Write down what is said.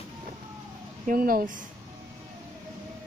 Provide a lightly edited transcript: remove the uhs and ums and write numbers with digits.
Yung nose.